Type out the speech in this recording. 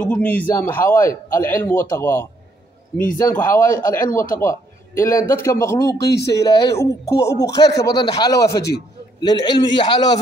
Lagu miisaan maxaa waaye? Alcilmu wataqwa. Miisaanku waxaa waaye alcilmu wataqwa. Ilaan dadka makhluuqiisa Ilaahay kuwa ugu khayrka badan xaa la waafajiyey lilcilmi iyo xaa la.